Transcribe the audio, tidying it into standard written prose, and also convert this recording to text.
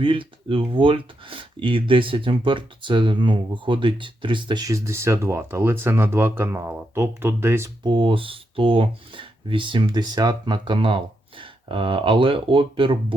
Вольт і 10 ампер, то це, ну, виходить 360 Вт, але це на два канала, тобто десь по 180 на канал. Але опір.